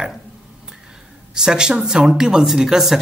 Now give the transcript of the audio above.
Section 71 से लेकर।